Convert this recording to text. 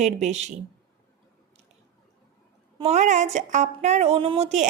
বেশি। মহারাজ, আপনার অনুমতি।